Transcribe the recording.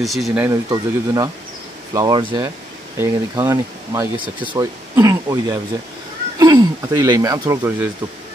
ꯁꯤꯁꯤꯅ ꯑꯩꯅ ꯍꯧꯖꯤꯛ ꯇꯧꯖꯈꯤꯕꯗꯨꯅ ꯐ꯭ꯂꯥꯋꯔꯁꯦ ꯍꯌꯦꯡꯗꯤ ꯈꯪꯉꯅꯤ ꯃꯥꯒꯤ ꯁꯛꯁꯦꯁ ꯑꯣꯏ ꯑꯣꯏꯗꯦ ꯍꯥꯏꯕꯁꯦ꯫ ꯑꯇꯩ ꯂꯩ ꯃꯌꯥꯝ ꯊꯣꯛꯂꯛꯇꯣꯔꯤꯁꯦ ꯇꯨ।